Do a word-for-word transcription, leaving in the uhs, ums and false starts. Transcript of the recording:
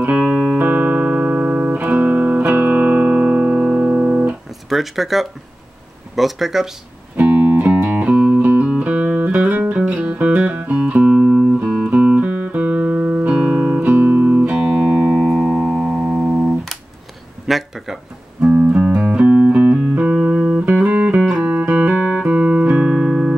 That's the bridge pickup, both pickups. Neck pickup.